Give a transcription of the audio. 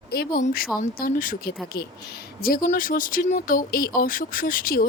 এবং সন্তানও সুখে থাকে। যে কোনো ষষ্ঠীর মতো এই অশোক ষষ্ঠীও।